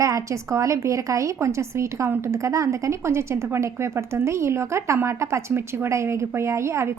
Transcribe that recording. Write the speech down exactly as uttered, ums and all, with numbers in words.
Add చేసుకోవాలి. బీరకాయ కొంచెం స్వీట్గా ఉంటుంది కదా, అందుకని కొంచెం చింతపండు ఎక్కువే పడుతుంది. ఈలోగా టమాటా, పచ్చిమిర్చి కూడా వేగిపోయాయి. అవి.